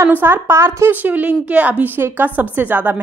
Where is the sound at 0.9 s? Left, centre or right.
Right.